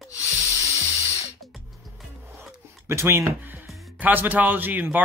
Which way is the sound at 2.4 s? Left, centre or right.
Right.